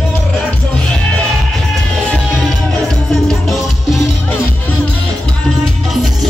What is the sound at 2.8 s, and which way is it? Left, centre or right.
Music, centre.